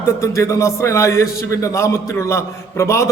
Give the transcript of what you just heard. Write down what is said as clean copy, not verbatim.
വാഗ്ദത്തം ചെയ്ത നസറായനായ യേശുവിന്റെ നാമത്തിലുള്ള പ്രഭാത.